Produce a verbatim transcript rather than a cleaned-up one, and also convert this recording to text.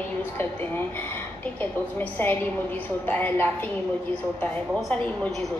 Use करते हैं, ठीक है। तो उसमें सैड इमोजीज होता है, लाफिंग इमोजीज होता है, बहुत सारे इमोजीज होते हैं।